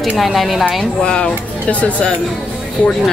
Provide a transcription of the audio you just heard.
$59.99. Wow. This is $49.